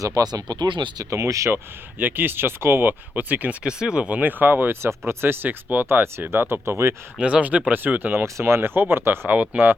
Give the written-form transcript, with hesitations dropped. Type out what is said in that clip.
Запасом потужності, тому що якісь частково оці кінські сили, вони хаваються в процесі експлуатації. Да? Тобто ви не завжди працюєте на максимальних обертах, а от на